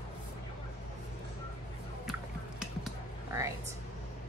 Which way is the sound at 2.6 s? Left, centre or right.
Centre.